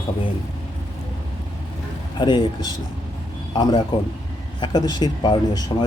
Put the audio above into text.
হবেন। হরে কৃষ্ণ। আমরা এখন একাদশীর পালনের সময়।